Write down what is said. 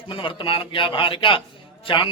వర్తమాన వ్యావహారిక.